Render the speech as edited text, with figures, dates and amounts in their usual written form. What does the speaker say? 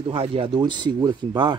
Do radiador, onde segura aqui embaixo.